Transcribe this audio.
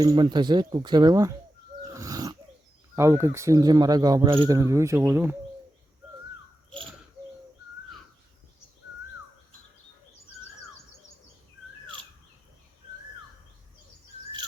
પણ થશે ટૂંક સમયમાં. આવું કંઈક સીન છે મારા ગામડાથી, તમે જોઈ શકો છો.